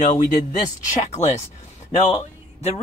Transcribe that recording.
We did this checklist. Now, the